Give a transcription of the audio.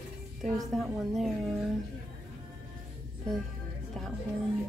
There's that one there. That one.